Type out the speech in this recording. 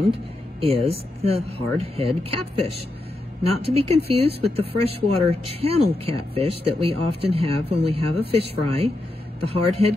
Is the hardhead catfish. Not to be confused with the freshwater channel catfish that we often have when we have a fish fry. The hardhead